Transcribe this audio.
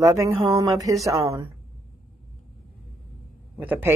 Loving home of his own, with a